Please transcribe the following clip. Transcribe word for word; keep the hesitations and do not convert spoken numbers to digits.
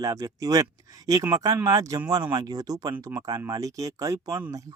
વ્યક્તિઓએ એક મકાનમાં જમવાનું માંગ્યું હતું, પરંતુ મકાન માલિકે કંઈ પણ નહીં.